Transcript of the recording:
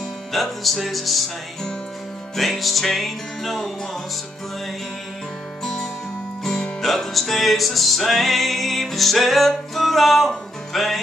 Nothing stays the same. Things change and no one's to blame. Nothing stays the same except for all the pain.